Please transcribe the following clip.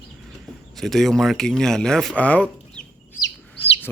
So ito yung marking niya, left out. So